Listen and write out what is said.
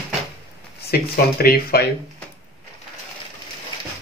6135.